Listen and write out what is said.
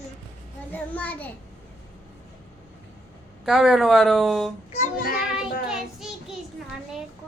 મારે. કાવ્યાનો વારો. જય શ્રી કૃષ્ણ.